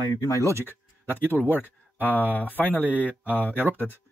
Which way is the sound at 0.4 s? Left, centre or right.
Right.